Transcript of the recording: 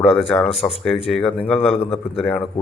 കൂടാതെ channel subscribe ചെയ്യുക. നിങ്ങൾ നൽകുന്ന പിന്തുണയാണ്.